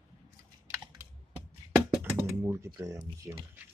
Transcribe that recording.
En el múltiple de admisión.